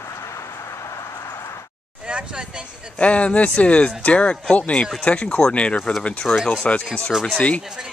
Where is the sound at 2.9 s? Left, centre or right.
Left.